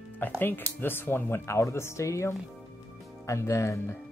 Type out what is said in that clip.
I think this one went out of the stadium, and then